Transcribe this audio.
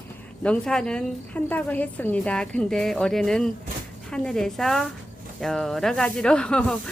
농사는 한다고 했습니다. 근데 올해는 하늘에서 여러 가지로.